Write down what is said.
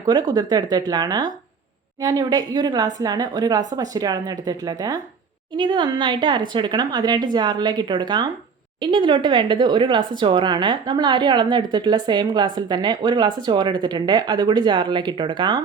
മണിക്കൂർ കുതിർത്തെടുത്തിട്ടുള്ളതാണ്. ഞാനിവിടെ ഈ ഒരു ഗ്ലാസ്സിലാണ് ഒരു ഗ്ലാസ് പച്ചരി അളന്നെടുത്തിട്ടുള്ളത്. ഇനി ഇത് നന്നായിട്ട് അരച്ചെടുക്കണം. അതിനായിട്ട് ജാറിലേക്ക് ഇട്ട് കൊടുക്കാം. ഇനി ഇതിലോട്ട് വേണ്ടത് ഒരു ഗ്ലാസ് ചോറാണ്. നമ്മൾ അരി അളന്നെടുത്തിട്ടുള്ള സെയിം ഗ്ലാസ്സിൽ തന്നെ ഒരു ഗ്ലാസ് ചോറ് എടുത്തിട്ടുണ്ട്. അതുകൂടി ജാറിലേക്ക് ഇട്ട് കൊടുക്കാം.